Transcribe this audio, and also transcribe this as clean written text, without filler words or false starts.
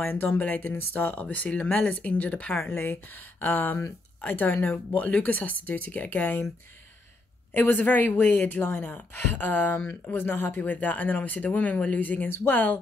Ndombele didn't start. Obviously, Lamela's injured apparently. I don't know what Lucas has to do to get a game. It was a very weird lineup. Was not happy with that. And then obviously the women were losing as well.